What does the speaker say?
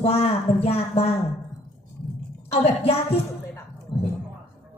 ว่ามันยากบ้าง เอาแบบยากที่สุดเลยแบบ